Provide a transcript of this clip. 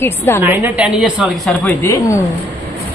Kids దానిలో. 9-10 years వాళ్ళకి సరిపోయింది.